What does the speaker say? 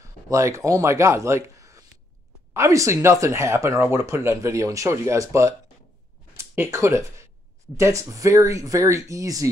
Like, oh my God. Like, obviously nothing happened or I would have put it on video and showed you guys, but it could have. That's very, very easy.